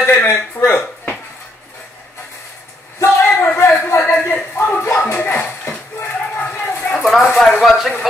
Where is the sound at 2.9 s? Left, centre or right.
Left.